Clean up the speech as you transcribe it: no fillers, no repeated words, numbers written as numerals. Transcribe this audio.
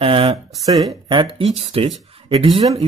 say at each stage. A decision.